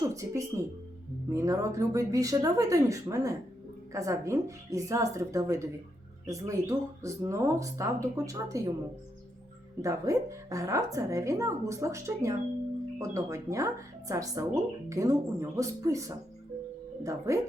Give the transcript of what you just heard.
Ці пісні. "Мій народ любить більше Давида, ніж мене", казав він і заздрив Давидові. Злий дух знов став докучати йому. Давид грав цареві на гуслах щодня. Одного дня цар Саул кинув у нього списа. Давид